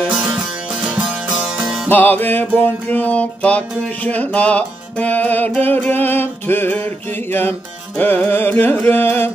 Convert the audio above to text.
Mavi boncuk takışına ölürüm Türkiye'm, ölürüm.